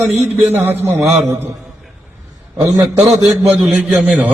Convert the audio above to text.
અને ઈ જ બેના હાથમાં હાર હતો. એટલે મેં તરત એક બાજુ લઈ ગયા. મેં.